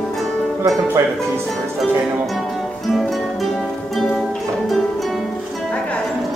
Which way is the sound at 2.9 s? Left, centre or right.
Centre.